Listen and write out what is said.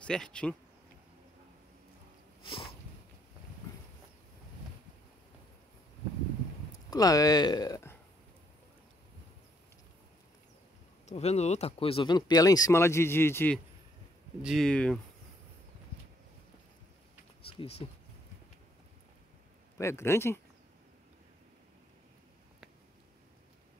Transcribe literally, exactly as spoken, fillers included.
Certinho. Claro, é... Tô vendo outra coisa, tô vendo pé lá em cima lá de... de, de, de... Esqueci. Pé é grande, hein?